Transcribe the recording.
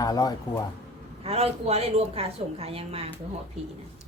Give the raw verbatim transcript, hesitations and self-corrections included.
ห้าร้อยกว่า ห้าร้อยกว่าได้รวมค่าส่งค่ายังมาเพื่อเหาะผีนะ